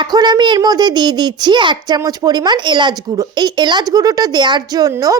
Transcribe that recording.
এখন আমি এর মধ্যে দিয়ে দিচ্ছি 1 চামচ পরিমাণ এলাচ গুঁড়ো। এই এলাচ গুঁড়োটা দেওয়ার জন্য